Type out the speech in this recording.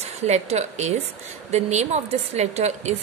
Letter is, the name of this letter is